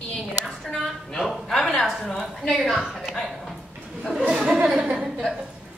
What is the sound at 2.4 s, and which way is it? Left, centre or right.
Speech, centre.